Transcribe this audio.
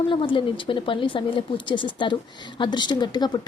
మొదలు నిలిచిపోయిన పనులు ఈ సమయంలో పూర్తి చేసిస్తారు. అదృష్టం గట్టిగా పట్టు.